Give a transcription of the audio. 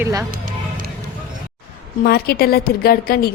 ಇಲ್ಲ. ಮಾರ್ಕೆಟ್ ಎಲ್ಲ ತಿರ್ಗಾಡ್ಕೊಂಡು ಈಗ.